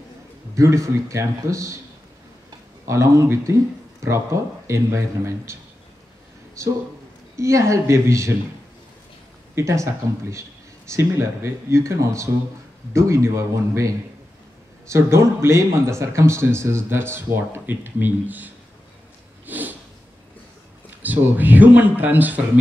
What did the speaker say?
Beautiful campus along with the proper environment. So he had a vision. It has accomplished. Similar way, you can also do in your own way. So don't blame on the circumstances, that's what it means. So human transformation.